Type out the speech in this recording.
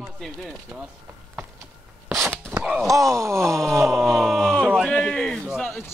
Can't see him doing it, to be honest. Oh! James!